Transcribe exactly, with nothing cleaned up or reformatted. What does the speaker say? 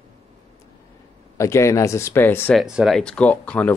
Again, as a spare set, so that it's got kind of